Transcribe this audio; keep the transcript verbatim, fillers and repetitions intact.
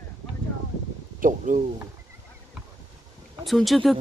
走路。从这个。